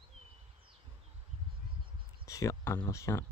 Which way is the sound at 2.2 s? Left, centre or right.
Left.